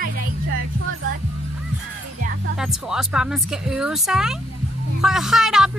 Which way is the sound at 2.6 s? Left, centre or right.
Centre.